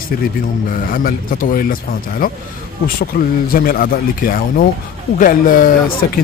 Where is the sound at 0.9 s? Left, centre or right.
Left.